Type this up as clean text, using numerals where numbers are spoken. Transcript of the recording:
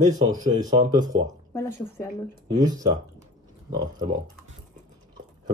Mais ils sont un peu froids. Voilà, chauffer alors. Juste ça. Non, c'est bon.